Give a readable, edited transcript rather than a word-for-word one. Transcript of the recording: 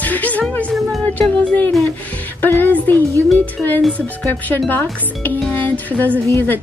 For some reason I'm having trouble saying it, but it is the YumeTwins subscription box, and for those of you that